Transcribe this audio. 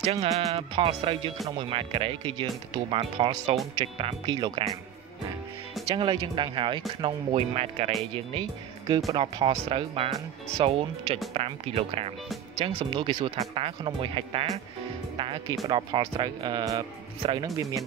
ចឹងផលស្រូវយើងក្នុង1ម៉ែត្រការ៉េគឺយើងទទួលបានផល 0.5 គីឡូក្រាមណា។ អញ្ចឹងឥឡូវយើងដឹងហើយក្នុង1ម៉ែត្រការ៉េយើងនេះគឺផ្ដល់ផលស្រូវបាន 0.5 គីឡូក្រាម។ អញ្ចឹងសំណួរគេសួរថាតើក្នុង1ហិកតាតើគេផ្ដល់ផលស្រូវហ្នឹងវាមាន